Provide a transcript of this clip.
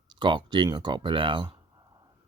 กรอกจริงอ่ะกรอกไปแล้ว